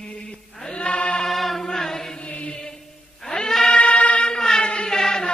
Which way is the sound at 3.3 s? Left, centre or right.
Centre.